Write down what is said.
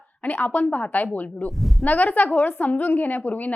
आणि आपण पाहताय बोलभिडू. नगरचा घोळ समजून घेण्यापूर्वी.